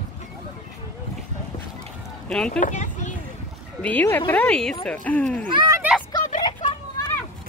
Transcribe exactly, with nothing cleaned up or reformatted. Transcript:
Pronto? Viu? É pra isso. Ah, descobri como é!